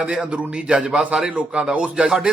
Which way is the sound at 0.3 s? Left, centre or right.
Right.